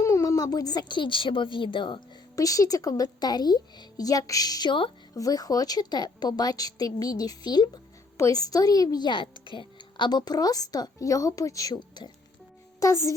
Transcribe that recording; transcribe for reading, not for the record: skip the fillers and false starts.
Ми, мабуть, закінчимо відео. Пишіть у коментарі, якщо ви хочете побачити міні-фільм по історії м'ятки або просто його почути. Та